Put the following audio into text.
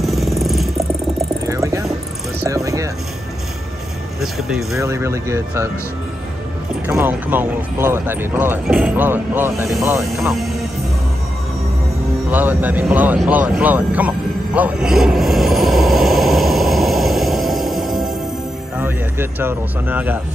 Here we go. Let's see what we get. This could be really, really good, folks. Come on, come on, Wolf. Blow it, baby. Blow it. Blow it, blow it, baby. Blow it. Come on. Blow it, baby. Blow it, blow it, blow it. Come on. Blow it. Oh, yeah, good total. So now I got